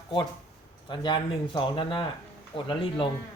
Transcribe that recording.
กดสัญญาณ1 2ด้านหน้า กดแล้วรีดลง